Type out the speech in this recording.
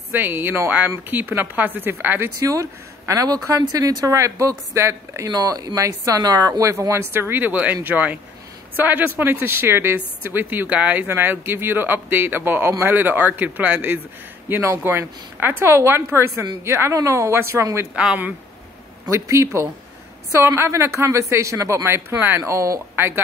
Saying, you know, I'm keeping a positive attitude, and I will continue to write books that, you know, my son or whoever wants to read it will enjoy. So I just wanted to share this with you guys, and I'll give you the update about how my little orchid plant is, you know, going. I told one person, yeah, I don't know what's wrong with people. So I'm having a conversation about my plant. Oh, I got